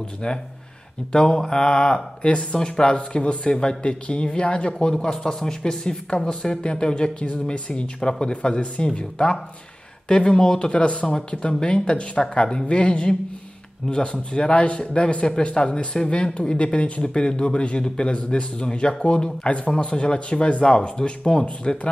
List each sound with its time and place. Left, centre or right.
1.1 s speech: left
1.7 s a man's voice: left
2.5 s a man's voice: left
8.0 s a man's voice: left
10.7 s a man's voice: left
16.5 s speech: left
17.0 s a man's voice: left